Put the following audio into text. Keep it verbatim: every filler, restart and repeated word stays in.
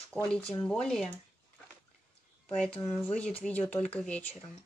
В школе тем более. Поэтому выйдет видео только вечером.